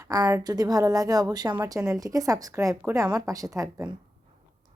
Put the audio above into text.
আর যদি ভালো লাগে অবশ্যই আমার চ্যানেলটিকে সাবস্ক্রাইব করে আমার পাশে থাকবেন।